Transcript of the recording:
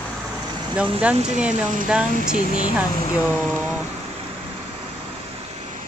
명당 중에 명당 진위향교.